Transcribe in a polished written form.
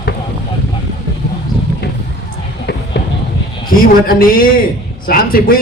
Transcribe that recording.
Keyword อันนี้ 30 วิ